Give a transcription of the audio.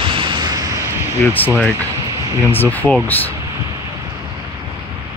It's like in the fogs.